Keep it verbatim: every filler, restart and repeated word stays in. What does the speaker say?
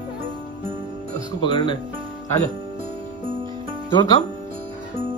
उसको पकड़ना है, आजा। You want come?